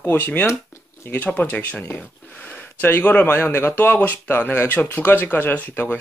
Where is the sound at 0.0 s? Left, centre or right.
Left.